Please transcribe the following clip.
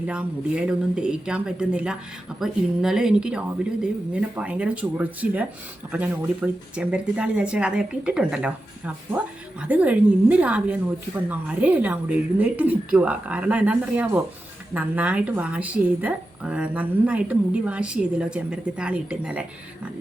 മുടിയേലൊന്നും തേക്കാൻ പറ്റുന്നില്ല. അപ്പോൾ ഇന്നലെ എനിക്ക് രാവിലെ ഇതേ ഇങ്ങനെ ഭയങ്കര ചൊറിച്ചിൽ. അപ്പോൾ ഞാൻ ഓടിപ്പോയി ചെമ്പരത്തിത്താളി തേച്ച കഥയൊക്കെ ഇട്ടിട്ടുണ്ടല്ലോ. അപ്പോൾ അത് കഴിഞ്ഞ് ഇന്ന് രാവിലെ നോക്കിയപ്പോൾ നരയെല്ലാം കൂടെ എഴുന്നേറ്റ് നിൽക്കുക. കാരണം എന്താണെന്നറിയാവോ, നന്നായിട്ട് വാഷ് ചെയ്ത്, നന്നായിട്ട് മുടി വാഷ് ചെയ്തല്ലോ ചെമ്പരത്തിത്താളി ഇട്ട് ഇന്നലെ.